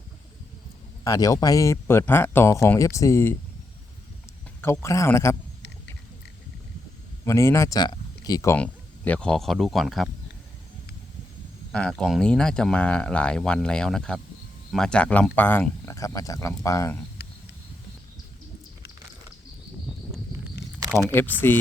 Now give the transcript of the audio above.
เดี๋ยวไปเปิดพระต่อของ FC คร่าวๆนะครับ วันนี้น่าจะกี่กล่อง เดี๋ยวขอดูก่อนครับ กล่องนี้น่าจะมาหลายวันแล้วนะครับ มาจากลำปางนะครับ มาจากลำปาง ของ FC